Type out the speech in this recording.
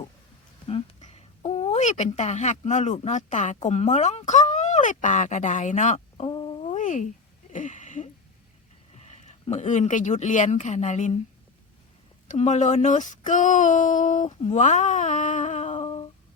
อุ้ย เป็นตาฮักเนาะลูกเนาะตากลมมอลองคองเลยปลากระไดเนาะโอ้ย มื้ออื่นก็หยุดเรียนค่ะนาริน Tomorrow no school. Wow.